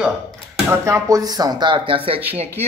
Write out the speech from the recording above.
Ó, ela tem uma posição, tá? Ela tem a setinha aqui.